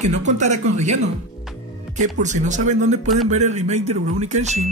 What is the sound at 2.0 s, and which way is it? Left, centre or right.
Speech, right.